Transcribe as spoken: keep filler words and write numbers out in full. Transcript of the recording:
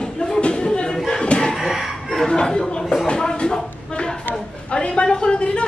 O, di manok ko lang diri no.